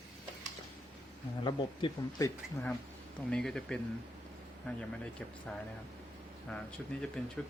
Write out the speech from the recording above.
ระบบที่ผมติดนะครับ ตรงนี้ก็จะเป็น ยังไม่ได้เก็บสายนะครับ ชุดนี้จะเป็นชุด